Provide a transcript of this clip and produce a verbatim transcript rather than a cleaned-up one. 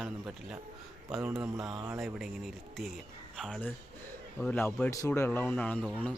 പറ്റില്ല. അപ്പോൾ അതുകൊണ്ട് നമ്മൾ ആളെ ഇവിടെ ഇങ്ങനെ ഇരുത്തിയേക്കാണ്. ആൾ ഒരു ലവ് ബേർഡ്സ് കൂടെ ഉള്ളതുകൊണ്ടാണെന്ന് തോന്നുന്നു.